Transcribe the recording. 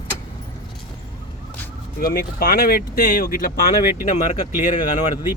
ఇక మీకు పాన పెట్టితే ఇట్లా పాన పెట్టిన మరక క్లియర్గా కనబడుతుంది.